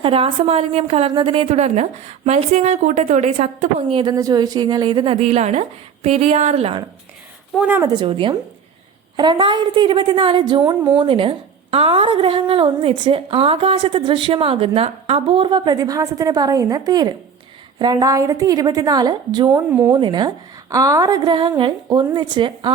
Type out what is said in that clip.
രാസമാലിന്യം കലർന്നതിനെ തുടർന്ന് മത്സ്യങ്ങൾ കൂട്ടത്തോടെ ചത്തുപൊങ്ങിയതെന്ന് ചോദിച്ചു കഴിഞ്ഞാൽ ഏത് നദിയിലാണ്? പെരിയാറിലാണ്. മൂന്നാമത്തെ ചോദ്യം, 2024 ജൂൺ 3-ന് 6 ഗ്രഹങ്ങൾ ഒന്നിച്ച് ആകാശത്ത് ദൃശ്യമാകുന്ന അപൂർവ പ്രതിഭാസത്തിന് പറയുന്ന പേര്? 2024 ജൂൺ 3-ന് 6 ഗ്രഹങ്ങൾ ഒന്നിച്ച്